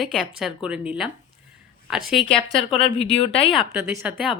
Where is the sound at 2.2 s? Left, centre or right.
Centre.